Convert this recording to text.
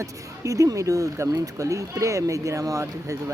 ఇది మీరు గమనించుకోవాలి. ఇప్పుడే మీ గ్రామ వార్డు సచివాలయం.